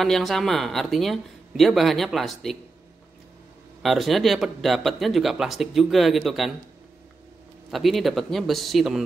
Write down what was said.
Yang sama, artinya dia bahannya plastik. Harusnya dia dapatnya juga plastik juga gitu kan. Tapi ini dapatnya besi, teman.